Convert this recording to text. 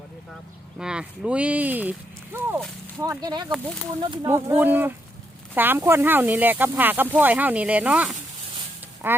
มาลุย สู้ฮอนจะได้กับบุกบุญเนาะพี่น้อง บุกบุญสามคนเฮานี่แหละกำผากำพ้อยเฮานี่แหละเนาะ